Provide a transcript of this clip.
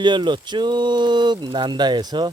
일렬로 쭉 난다 해서.